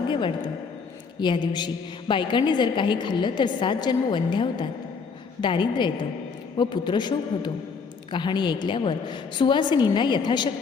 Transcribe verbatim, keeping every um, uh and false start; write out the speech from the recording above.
वाढतं. या दिवशी बायकांनी जर काही खाल्लं तर सात जन्म वंध्या होतात, दारिद्र्य येतं व पुत्रशोक होतो. कहाणी ऐकल्यावर सुवासिनींना यथाशक्ती.